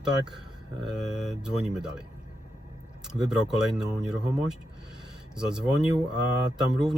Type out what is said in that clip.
Tak, dzwonimy dalej. Wybrał kolejną nieruchomość, zadzwonił, a tam również.